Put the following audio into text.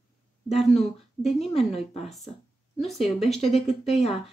Dar nu, de nimeni nu-i pasă. Nu se iubește decât pe ea.